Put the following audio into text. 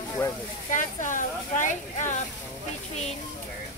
Where is it? That's right between.